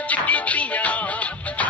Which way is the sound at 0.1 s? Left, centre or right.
Left.